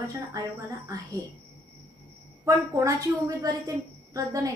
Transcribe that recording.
निर्वाचन आयोगाला आहे, पण कोणाची उमेदवारी ते रद्द नाही.